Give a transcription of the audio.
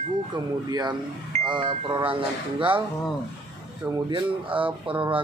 Kemudian perorangan tunggal, kemudian perorangan.